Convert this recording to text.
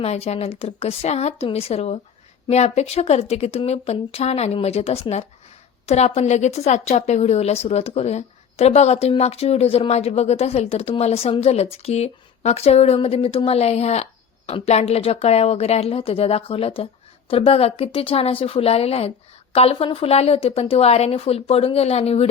My channel. तर कसे आहात तुम्ही सर्व? मी अपेक्षा करते की तुम्ही पण छान आणि मजेत असणार. तर आपण लगेचच आजच्या आपल्या व्हिडिओला सुरुवात करूया. तर बघा, तुम्ही मागचे व्हिडिओ जर माझे बघत असेल तर तुम्हाला समजेलच की मागच्या व्हिडिओमध्ये मी तुम्हाला ह्या प्लांटला ज्या कळ्या वगैरे आल्या होत्या त्या दाखवल्या होत्या. तर बघा, किती छान असे फुलं आलेले आहेत. काल पण फुलं आले होते, पण ते वाऱ्याने फुल पडून गेले आणि व्हिडिओ.